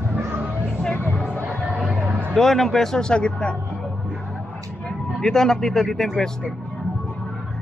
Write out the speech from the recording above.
Doon ang pwesto sa gitna. Dito anak, dito, dito yung pwesto.